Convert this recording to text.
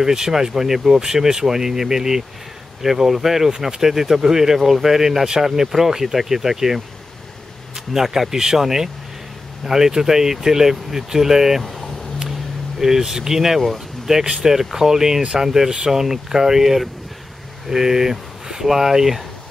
Wytrzymać, bo nie było przemysłu, oni nie mieli rewolwerów. No wtedy to były rewolwery na czarny proch i takie na kapiszony. Ale tutaj tyle zginęło. Dexter, Collins, Anderson, Carrier, Fly.